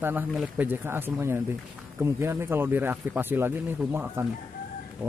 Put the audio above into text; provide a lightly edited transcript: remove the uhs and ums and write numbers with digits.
Tanah milik PJKA semuanya nanti. Kemungkinan nih kalau direaktivasi lagi nih rumah akan.